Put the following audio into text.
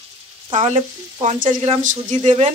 তাহলে 50 গ্রাম সুজি দেবেন।